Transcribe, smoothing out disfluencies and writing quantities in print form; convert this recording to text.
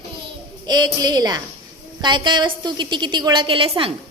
एक लिहिला. काय काय वस्तू किती किती गोळा केल्या सांग.